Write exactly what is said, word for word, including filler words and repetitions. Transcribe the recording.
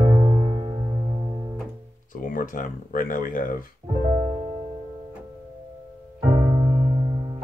So one more time. Right now we have.